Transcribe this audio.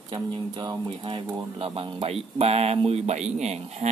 100 nhân cho 12V là bằng 37.200.